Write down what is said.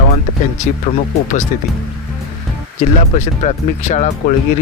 सावंत यांची प्रमुख उपस्थिती. जिल्हा परिषद प्राथमिक शाळा कोळगिरी.